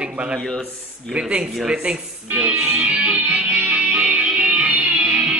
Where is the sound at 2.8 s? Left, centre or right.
Right.